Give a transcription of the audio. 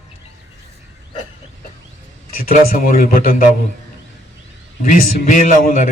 चित्रासमोरील button दाबून 20 मे ला होणारे.